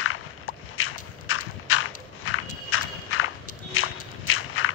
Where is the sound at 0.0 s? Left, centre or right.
Left.